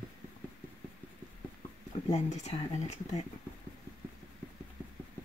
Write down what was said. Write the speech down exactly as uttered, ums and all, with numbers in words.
Blend it out a little bit.